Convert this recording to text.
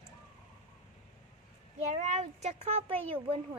เดี๋ยวเราจะเข้าไปอยู่บนหัว